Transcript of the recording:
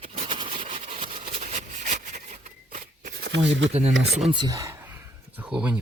Має бути не на сонці, заховані.